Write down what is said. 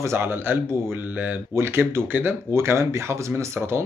على القلب والكبد وكده، وكمان بيحافظ من السرطان.